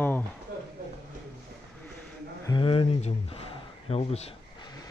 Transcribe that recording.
སྙིང་རྗེ་མོ། ཡག་པོ་འདུག་